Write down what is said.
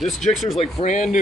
This Gixxer's like brand new.